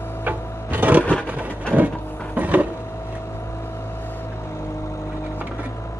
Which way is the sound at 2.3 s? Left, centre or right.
Right.